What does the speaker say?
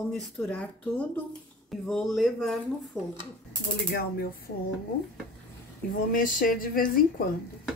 Vou misturar tudo e vou levar no fogo. Vou ligar o meu fogo e vou mexer de vez em quando.